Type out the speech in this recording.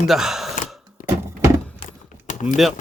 덤병.